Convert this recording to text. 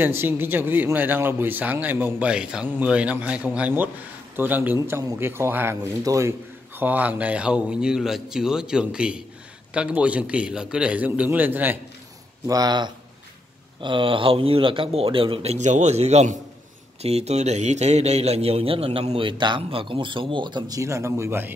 Xin kính chào quý vị, hôm nay đang là buổi sáng ngày mùng 7 tháng 10 năm 2021. Tôi đang đứng trong một cái kho hàng của chúng tôi. Kho hàng này hầu như là chứa trường kỷ. Các cái bộ trường kỷ là cứ để dựng đứng lên thế này. Và hầu như là các bộ đều được đánh dấu ở dưới gầm. Thì tôi để ý thấy đây là nhiều nhất là năm 18 và có một số bộ thậm chí là năm 17.